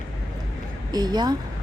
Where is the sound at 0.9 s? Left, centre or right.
Centre.